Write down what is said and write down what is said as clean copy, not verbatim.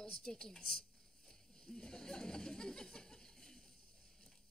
Dickens.